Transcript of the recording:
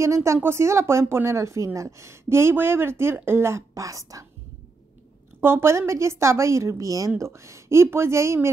Quieren tan cocida, la pueden poner al final. De ahí voy a vertir la pasta. Como pueden ver, ya estaba hirviendo. Y pues de ahí, miren.